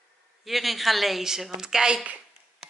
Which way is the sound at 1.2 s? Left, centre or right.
Centre.